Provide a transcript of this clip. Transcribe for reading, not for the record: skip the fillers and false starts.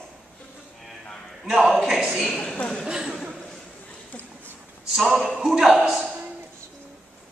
No, okay, see? Some of it, who does?